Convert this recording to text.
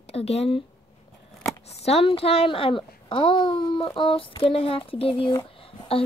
Again. Sometime I'm almost gonna have to give you a